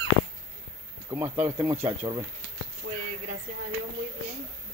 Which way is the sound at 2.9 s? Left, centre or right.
Right.